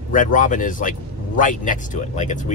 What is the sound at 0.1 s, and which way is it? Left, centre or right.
Speech, left.